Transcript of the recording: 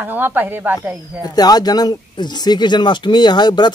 लहंगवा पहिरे बाटे है। तो आज श्री कृष्ण जन्माष्टमी है, व्रत।